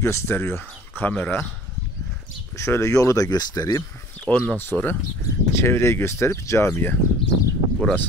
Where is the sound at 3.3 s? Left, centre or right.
Left.